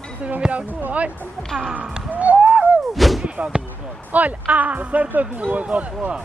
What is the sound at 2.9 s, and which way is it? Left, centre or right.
Artillery fire, centre.